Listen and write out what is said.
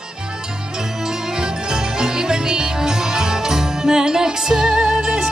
Liberty. Μενεξέδες.